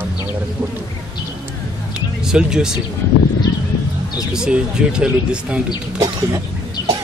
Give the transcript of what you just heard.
Seul Dieu sait. Parce que c'est Dieu qui a le destin de tout être humain.